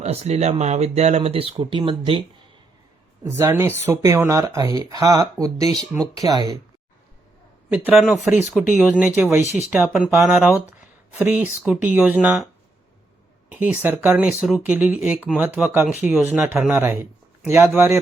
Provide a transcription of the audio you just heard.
असलेल्या महाविद्यालयामध्ये स्कूटीमध्ये जाणे सोपे होणार आहे, हा उद्देश मुख्य आहे. मित्रांनो, फ्री स्कूटी योजनेचे वैशिष्ट्य आपण पाहणार आहोत. फ्री स्कूटी योजना ही सरकारने सुरू केलेली एक महत्त्वाकांक्षी योजना ठरणार आहे. याद्वारे.